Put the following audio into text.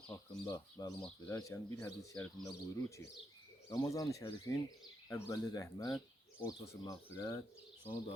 Haqqında məlumat verərkən bir hədis-i şərifində buyurur ki, Ramazan-ı Şərifin əvvəli rəhmət, ortası məğfirət, sonu da